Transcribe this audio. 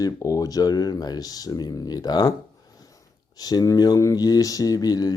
15절 말씀입니다. 신명기 11.